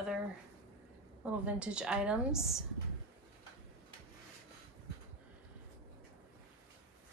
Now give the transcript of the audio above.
Other little vintage items.